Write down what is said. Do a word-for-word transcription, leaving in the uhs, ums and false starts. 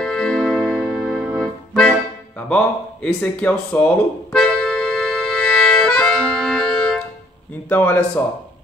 Tá bom? Esse aqui é o solo. Então, olha só.